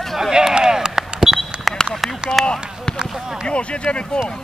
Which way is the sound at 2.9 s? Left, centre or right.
Left.